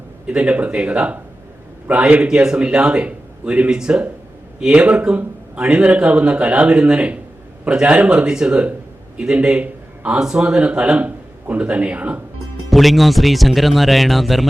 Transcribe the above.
ഇതിന്റെ പ്രത്യേകത. പ്രായവ്യത്യാസമില്ലാതെ ഒരുമിച്ച് ഏവർക്കും അണിനിരക്കാവുന്ന കലാവിരുന്നിന് പ്രചാരം വർദ്ധിച്ചത് ഇതിന്റെ ആസ്വാദന തലം കൊണ്ട് തന്നെയാണ്. പുളിങ്ങോം ശ്രീ ശങ്കരനാരായണ ധർമ്മ.